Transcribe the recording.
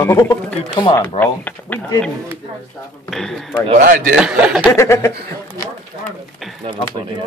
Dude, come on, bro. We didn't. What I did. Nothing funny.